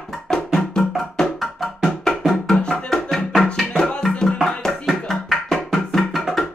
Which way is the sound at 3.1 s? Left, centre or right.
Centre.